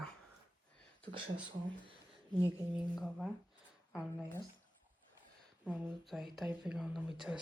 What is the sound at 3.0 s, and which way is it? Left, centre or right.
Speech, centre.